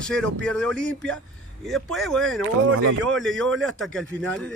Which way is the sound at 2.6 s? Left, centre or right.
Right.